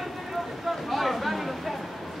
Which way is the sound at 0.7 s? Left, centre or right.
Centre.